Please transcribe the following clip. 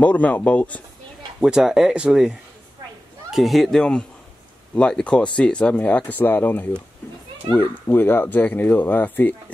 Motor mount bolts, which I actually can hit them like the car sits. I mean, I can slide on here without jacking it up. I fit.